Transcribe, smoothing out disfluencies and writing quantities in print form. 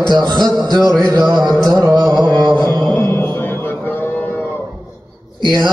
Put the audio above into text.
تخدر لا ترى. يا.